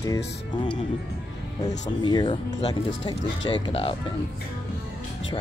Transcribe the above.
This, there's a mirror, because I can just take this jacket off and try.